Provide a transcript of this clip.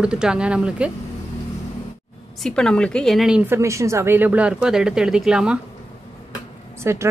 கொடுத்துட்டாங்க நம்மளுக்கு. இப்போ நம்மளுக்கு என்னென்ன இன்ஃபர்மேஷன்ஸ் அவைலபிளாக இருக்கோ அதை எடுத்து எழுதிக்கலாமா? ஸோ.